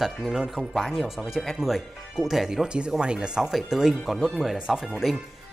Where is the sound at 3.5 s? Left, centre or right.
Centre.